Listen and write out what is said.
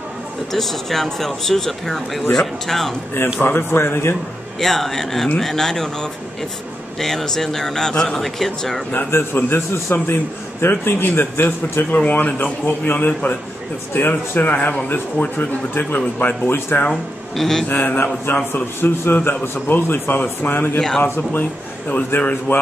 But this is John Philip Sousa apparently was in town. And Father Flanagan. Yeah, and I don't know if Dan is in there or not. Some of the kids are. Not this one. This is something, they're thinking that this particular one, and don't quote me on this, but if the understanding I have on this portrait in particular was by Boys Town. And that was John Philip Sousa. That was supposedly Father Flanagan, possibly, that was there as well.